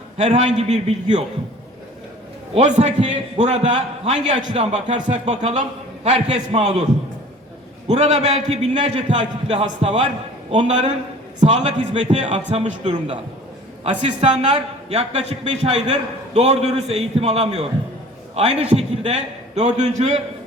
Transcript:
Herhangi bir bilgi yok. Oysa ki burada hangi açıdan bakarsak bakalım herkes mağdur. Burada belki binlerce takipli hasta var. Onların sağlık hizmeti aksamış durumda. Asistanlar yaklaşık 5 aydır doğru dürüst eğitim alamıyor. Aynı şekilde 4.